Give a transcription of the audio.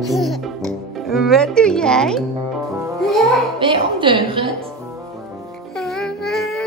Wat doe jij? Ben je ondeugend?